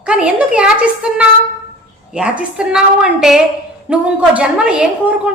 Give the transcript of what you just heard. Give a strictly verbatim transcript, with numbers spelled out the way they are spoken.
కానీ ఎందుకు యాచిస్తున్నావు? యాచిస్తున్నావు అంటే నువ్వు ఇంకో జన్మలో ఏం కోరుకుంటున్నావు?